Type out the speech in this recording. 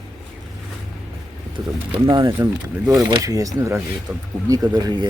Тут там банани, там помідори, бачу, є, ну, разве там клубника даже є.